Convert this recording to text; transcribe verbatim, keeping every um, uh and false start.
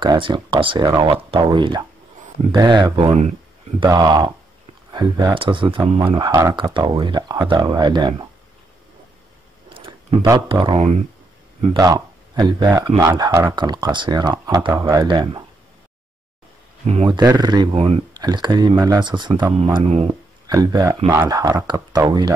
القصيرة والطويلة. باب، با، الباء تتضمن حركة طويلة، أضع علامة. ببر، با، الباء مع الحركة القصيرة، أضع علامة. مدرب، الكلمة لا تتضمن الباء مع الحركة الطويلة.